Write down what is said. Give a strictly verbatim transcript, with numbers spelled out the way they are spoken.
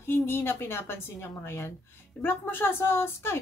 Hindi na pinapansin yung mga yan. I-block mo siya sa Skype.